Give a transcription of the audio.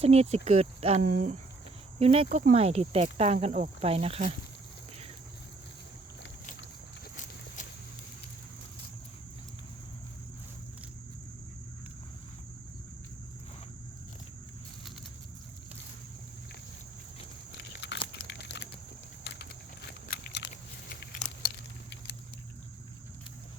ชนิดสิเกิดอัน อยู่ในกกไม้ที่แตกต่างกันออกไปนะคะ